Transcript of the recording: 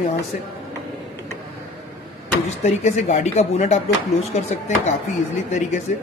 यहाँ से। तो जिस तरीके से गाड़ी का बोनट आप लोग क्लोज कर सकते हैं काफ़ी इजीली तरीके से।